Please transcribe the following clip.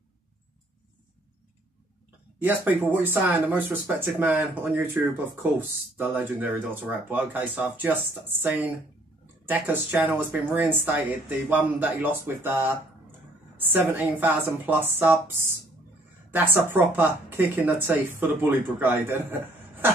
Yes, people, what are you saying? The most respected man on YouTube, of course, the legendary Dr. Ratboy. Okay, so I've just seen Decker's channel has been reinstated. The one that he lost with the 17,000 plus subs. That's a proper kick in the teeth for the Bully Brigade, isn't it?